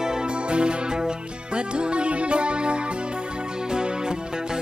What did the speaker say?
Where do we look?